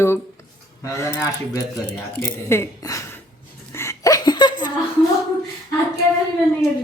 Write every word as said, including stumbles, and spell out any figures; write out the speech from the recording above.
জানে আশীর্বাদ করে হাত কেটে। হাত কেটে।